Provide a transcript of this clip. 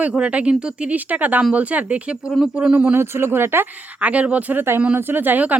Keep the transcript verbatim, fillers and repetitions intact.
ওই ঘোড়াটা কিন্তু তিরিশ টাকা দাম বলছে, আর দেখে পুরনো পুরনো মনে হচ্ছিলো ঘোড়াটা, আগের বছরে তাই মনে হচ্ছিলো। যাই হোক।